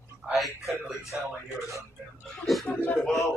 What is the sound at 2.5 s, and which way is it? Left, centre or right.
Chuckle, centre.